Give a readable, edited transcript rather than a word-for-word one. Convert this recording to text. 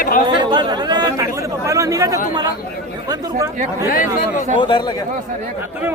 टाकलं तर पप्पाला निघायचं तुम्हाला बंद करू का? हो, धरलं घ्या. तुम्ही.